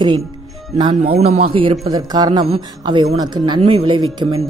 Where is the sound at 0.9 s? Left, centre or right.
Right.